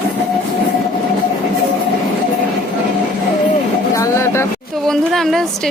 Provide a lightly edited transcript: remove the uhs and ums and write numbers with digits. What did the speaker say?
জানলাটা। তো বন্ধুরা, আমরা।